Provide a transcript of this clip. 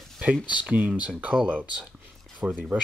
Paint schemes and callouts for the